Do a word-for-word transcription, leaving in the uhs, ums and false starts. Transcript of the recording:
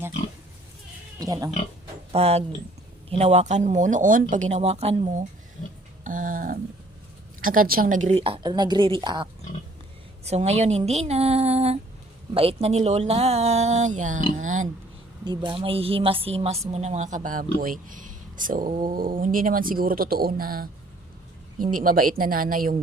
Yan oh. Pag hinawakan mo noon, pag hinawakan mo, um, agad siyang nagre- nagre-react. So, ngayon, hindi na. Bait na ni Lola. Yan. 'Di ba? May himas-himas mo na, mga kababoy. So, hindi naman siguro totoo na hindi mabait na nanay yung